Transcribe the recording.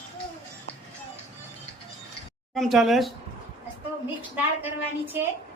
કામ ચાલે છે? તો મિક્સ દાળ કરવાની છે.